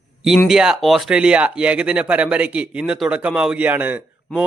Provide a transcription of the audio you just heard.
India Australia ഏകദിന പരമ്പരയ്ക്ക് ഇന്ന് തുടക്കമാവുകയാണ്.